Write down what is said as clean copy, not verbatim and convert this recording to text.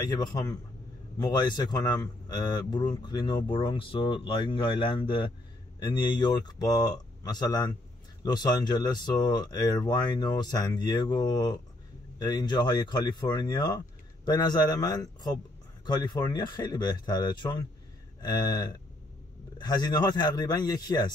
اگه بخوام مقایسه کنم بروکلین و برونکس و لانگ آیلند نیویورک با مثلا لس آنجلس و ایرواین و سن دیگو، اینجاهای کالیفرنیا، به نظر من خب کالیفرنیا خیلی بهتره، چون هزینه ها تقریبا یکی است.